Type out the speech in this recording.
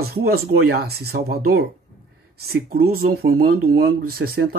As ruas Goiás e Salvador se cruzam formando um ângulo de 60